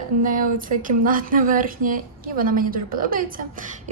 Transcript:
Не оце кімнатне верхнє, і вона мені дуже подобається.